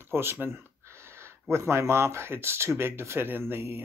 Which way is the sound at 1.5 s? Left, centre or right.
Right.